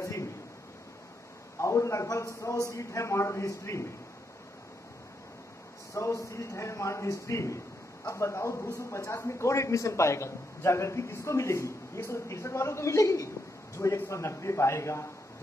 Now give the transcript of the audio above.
में, और लगभग 100 सीट है मॉडर्न हिस्ट्री में, 100 सीट है मॉडर्न हिस्ट्री में। अब बताओ 250 में कौन एडमिशन पाएगा? ज्योग्राफी किसको मिलेगी? 163 वालों को मिलेगी? जो 190 पाएगा।